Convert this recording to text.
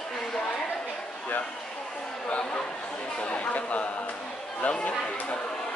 Dạ. Cái cụ này chắc là lớn nhất này.